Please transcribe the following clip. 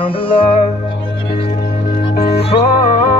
Love.